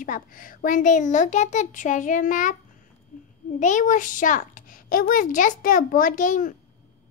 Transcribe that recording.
When they looked at the treasure map, they were shocked. It was just a board game.